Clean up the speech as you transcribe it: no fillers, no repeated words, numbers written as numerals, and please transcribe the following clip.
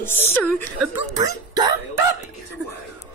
Take it away.